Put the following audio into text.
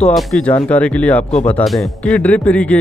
तो आपकी जानकारी के लिए आपको बता दें कि ड्रिप